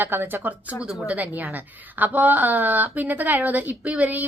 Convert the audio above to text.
വെച്ചാൽ കുറച്ച് ബുദ്ധിമുട്ട് തന്നെയാണ്. അപ്പോ പിന്നത്തെ കാര്യമുള്ളത് ഇപ്പൊ ഇവര് ഈ